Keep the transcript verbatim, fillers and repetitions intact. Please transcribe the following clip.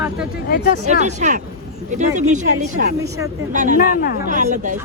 এটা এটা শাক, এটা হচ্ছে মিশালি শাক। না না না, না। এটা আলাদা।